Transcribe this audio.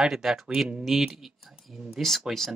That we need in this question.